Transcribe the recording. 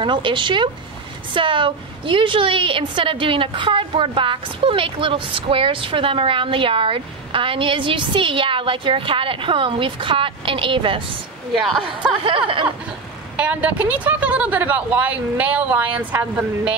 Issue. So usually instead of doing a cardboard box, we'll make little squares for them around the yard. And as you see, yeah, like you're a cat at home, we've caught an Avis. Yeah. And can you talk a little bit about why male lions have the